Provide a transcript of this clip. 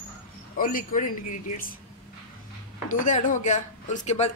और liquid ingredients. दूध add हो गया और उसके बाद।